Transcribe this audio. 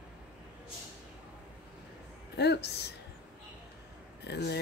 Oops. And